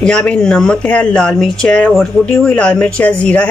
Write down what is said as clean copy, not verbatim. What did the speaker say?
यहाँ पे नमक है, लाल मिर्च है और कुटी हुई लाल मिर्च है, ज़ीरा।